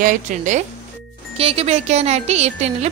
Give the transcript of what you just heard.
ആയിട്ടുണ്ട്. Cake bake ചെയ്യാനായിട്ട് ഈ ടിന്നിൽ